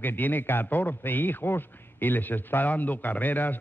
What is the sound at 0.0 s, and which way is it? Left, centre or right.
A man's voice, left.